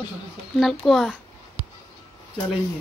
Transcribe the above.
Nalh kua. Challenge.